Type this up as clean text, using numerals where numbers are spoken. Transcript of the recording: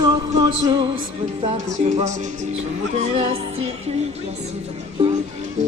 Хочу спитати тебе, чому ти настільки красива?